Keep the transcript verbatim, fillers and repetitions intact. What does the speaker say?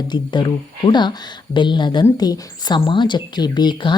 ದಿದ್ದರೂ ಕೂಡ ಬೆಲ್ಲದಂತೆ ಸಮಾಜಕ್ಕೆ ಬೇಕಾದ.